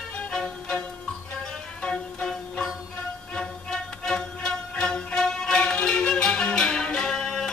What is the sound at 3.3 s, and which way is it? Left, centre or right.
Music, centre.